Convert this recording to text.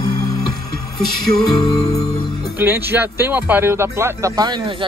O cliente já tem o aparelho da Pioneer, já.